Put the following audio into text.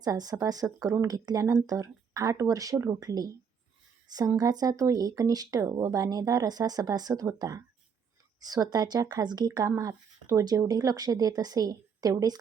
सभासद करून घेतल्यानंतर 8 वर्षे लोटली. संघाचा तो एकनिष्ठ व बाणेदार असा सभासद होता. स्वतःच्या खाजगी कामात तो जेवढे लक्ष देत असे तेवढेच.